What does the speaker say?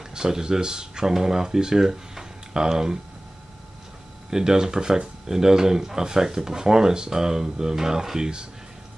Such as this trombone mouthpiece here. It doesn't affect the performance of the mouthpiece.